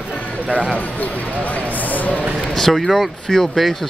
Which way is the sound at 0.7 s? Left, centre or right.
Left.